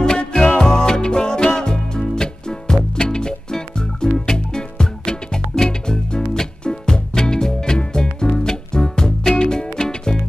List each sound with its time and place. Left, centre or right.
0.0 s music: centre